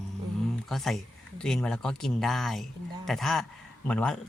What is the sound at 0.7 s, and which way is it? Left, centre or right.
Speech, centre.